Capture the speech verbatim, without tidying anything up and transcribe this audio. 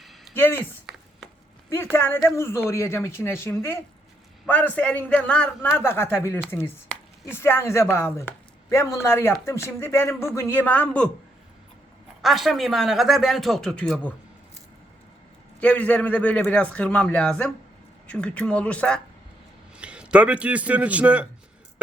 Ceviz. Bir tane de muz doğrayacağım içine şimdi. Varsa elinde nar, nar da katabilirsiniz. İsteğinize bağlı. Ben bunları yaptım. Şimdi benim bugün yemeğim bu. Akşam yemeğine kadar beni tok tutuyor bu. Cevizlerimi de böyle biraz kırmam lazım. Çünkü tüm olursa Tabii ki isteyen içine.